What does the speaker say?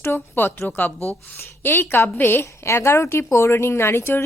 পত্রকাব্য। এই কাব্যে 11টি পৌরাণিক নারী।